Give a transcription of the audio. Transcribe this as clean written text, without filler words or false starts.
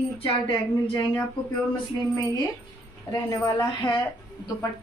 4 tag मिल जाएंगे आपको। Pure muslin में ये रहने वाला है। दुपट्टा।